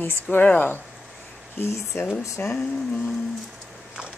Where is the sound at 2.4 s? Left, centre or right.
Left.